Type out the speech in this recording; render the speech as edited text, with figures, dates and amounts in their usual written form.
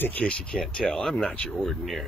In case you can't tell, I'm not your ordinary.